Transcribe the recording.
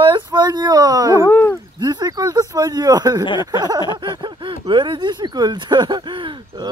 Español! Difficult Español! Very difficult.